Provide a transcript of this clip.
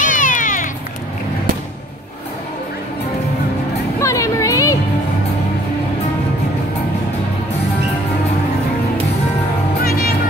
Come on, Emery!